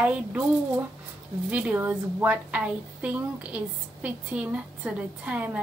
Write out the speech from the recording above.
I do videos what I think is fitting to the time.